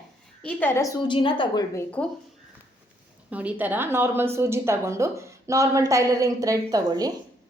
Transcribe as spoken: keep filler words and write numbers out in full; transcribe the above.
ಈ ಥರ ಸೂಜಿನ ತಗೊಳ್ಬೇಕು. ನೋಡಿ, ಈ ಥರ ನಾರ್ಮಲ್ ಸೂಜಿ ತಗೊಂಡು normal tailoring thread ತಗೊಳ್ಳಿ.